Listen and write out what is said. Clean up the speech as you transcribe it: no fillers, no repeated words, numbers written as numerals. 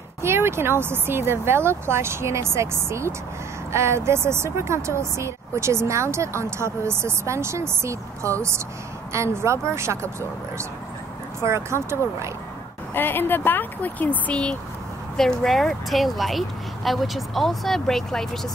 Here we can also see the VeloPlush unisex seat. This is a super comfortable seat which is mounted on top of a suspension seat post and rubber shock absorbers for a comfortable ride. In the back we can see the rear tail light, which is also a brake light, which is